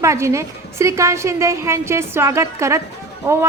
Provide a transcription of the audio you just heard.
बाजीने श्रीकांत शिंदे यांचे स्वागत करत ओवा.